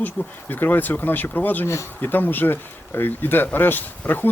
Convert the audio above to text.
Службу, відкривається виконавче провадження, і там вже йде арешт рахунку.